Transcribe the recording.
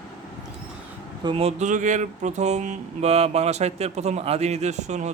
তো মধ্যযুগের প্রথম বা বাংলা সাহিত্যের প্রথম আদি নিদর্শন।